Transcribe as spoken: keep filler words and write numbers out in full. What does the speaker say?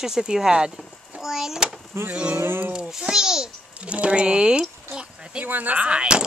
Just if you had. One, two, three. Three. Yeah. I think You want this five.